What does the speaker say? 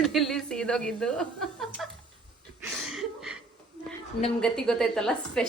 ಇಲ್ಲಿ ಸೀದೋಗಿದ್ದು. ನಮ್ ಗತಿ ಗೊತ್ತಾಯ್ತಲ್ಲ.